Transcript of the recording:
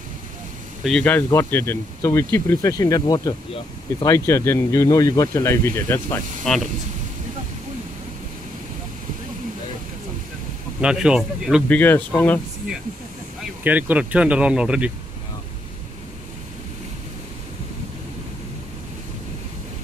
So you guys got it then. So we keep refreshing that water. Yeah. It's right here, then you know you got your live video. That's fine. 100. Not sure. Look bigger, stronger. Gary could have turned around already.